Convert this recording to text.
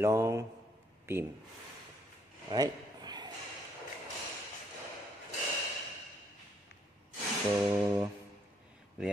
Long beam, right? So we